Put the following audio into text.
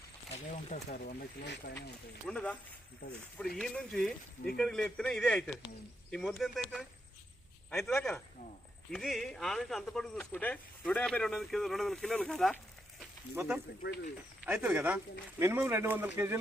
అదే ఉంటుంది సార్, 100 కిలోల పైన ఉంటుంది. ఉండదా? ఉంటుంది. ఇప్పుడు ఈ నుంచి ఇక్కడికి లేపితేనే ఇదే అవుతుంది. ఈ మొద్దు ఎంత అవుతుంది? అవుతుందా కదా? ఇది ఆ నుంచి అంత పొడుగు చూసుకుంటే 150, 200 కిలోలు, 200 కిలోలు కదా మొత్తం అవుతుంది కదా. మినిమం 200 కేజీలు.